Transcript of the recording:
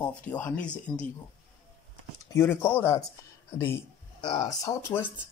Of the Ohanaeze Ndigbo. You recall that the Southwest